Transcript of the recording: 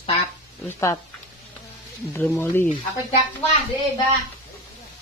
Ustad. Ustad Dremoli. Apa dakwah deh, Mbah?